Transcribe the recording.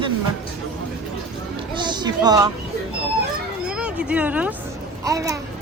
Mü? Şifa. Şimdi nereye gidiyoruz? Evet.